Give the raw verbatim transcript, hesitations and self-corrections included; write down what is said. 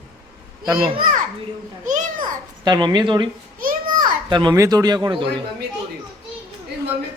તાર મમ્મી તાર મમ્મીએ તોડ્યું? તાર મમ્મીએ તોડ્યું? આ કોણે તોડ્યું? મમ્મી તોડ્યું. એ મમ્મી.